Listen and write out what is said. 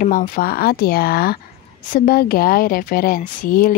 Bermanfaat ya sebagai referensi.